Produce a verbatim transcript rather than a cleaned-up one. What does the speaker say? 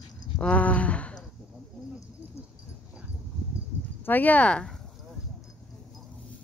와. 자기야.